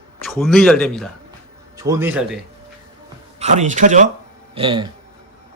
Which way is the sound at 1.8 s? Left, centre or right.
Centre.